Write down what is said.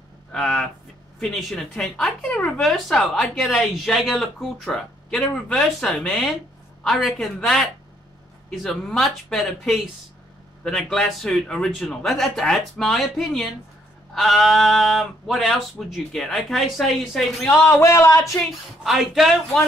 Finish in a 10. I'd get a Reverso. I'd get a Jaeger-LeCoultre. Get a Reverso, man. I reckon that is a much better piece than a Glashütte original. That's my opinion. What else would you get? Okay, say you say to me, oh, well, Archie, I don't want